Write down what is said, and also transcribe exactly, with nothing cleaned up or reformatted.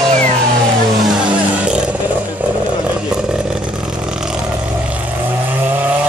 El cero, el cero ni lo leyes.